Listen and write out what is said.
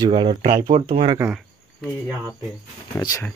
जुगाड़। और ट्राइपॉड तुम्हारा कहाँ? ये यहाँ पे। अच्छा।